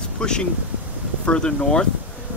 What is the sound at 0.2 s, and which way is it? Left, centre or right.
Speech, centre.